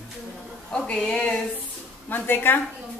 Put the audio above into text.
Ok, es manteca.